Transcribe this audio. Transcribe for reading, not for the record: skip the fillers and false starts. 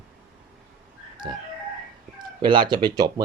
นะเวลาจะไปจบเมื่อ